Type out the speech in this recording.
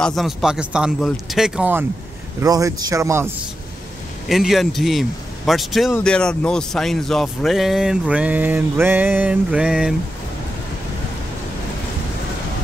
Azam's Pakistan will take on Rohit Sharma's Indian team. But still there are no signs of rain, rain, rain, rain.